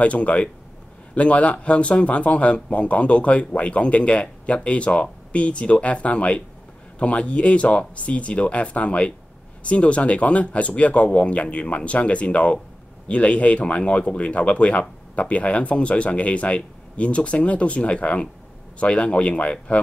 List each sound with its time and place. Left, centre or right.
0.0 s speech: left